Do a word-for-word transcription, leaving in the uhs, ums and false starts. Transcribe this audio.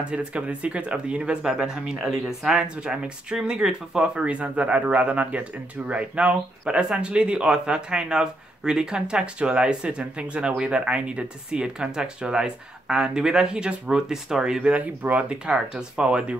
To Discover the Secrets of the Universe by Benjamin Alire Sáenz, which I'm extremely grateful for for reasons that I'd rather not get into right now. But essentially, the author kind of really contextualized certain things in a way that I needed to see it contextualized, and the way that he just wrote the story, the way that he brought the characters forward, the